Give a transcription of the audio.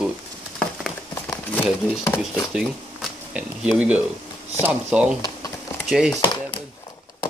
You have this useless thing, and here we go. Samsung J7.